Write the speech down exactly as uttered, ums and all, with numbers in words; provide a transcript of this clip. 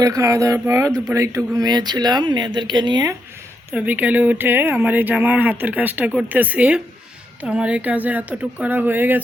খাওয়া দাওয়ার পর দুপুরে একটু ঘুমিয়েছিলাম মেয়েদেরকে নিয়ে। তো বিকেলে উঠে আমার এই জামার হাতের কাজটা করতেছি। তো আমার এই কাজে এতটুকু করা হয়ে গেছে।